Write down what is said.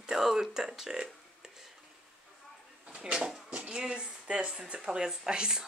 Don't touch it. Here, use this since it probably has spice.